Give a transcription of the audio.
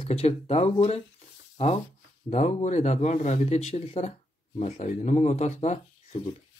که چېرته دا وګورئ او دا وګورئ، دا دواړه رابطې چې سره مساوي دي، نو موږ تاسو دا ثبوت.